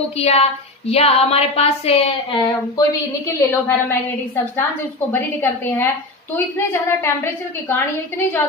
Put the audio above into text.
किया, या हमारे पास से कोई भी निकल ले लो फेरोमैग्नेटिक सब्सटेंस, उसको बरीड करते हैं, तो इतने ज्यादा टेम्परेचर के कारण या इतने ज्यादा